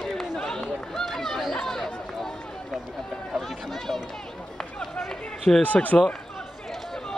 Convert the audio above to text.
Cheers, thanks a lot.